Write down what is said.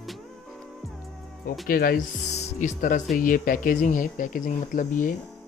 Okay guys, इस तरह से ये पैकेजिंग है। पैकेजिंग मतलब ये।